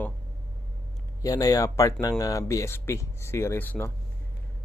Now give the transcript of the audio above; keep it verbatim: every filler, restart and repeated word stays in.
Yan ay uh, part ng uh, B S P series, no?